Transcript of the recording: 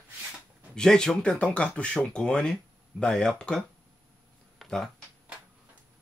Gente, vamos tentar um cartuchão clone da época, tá?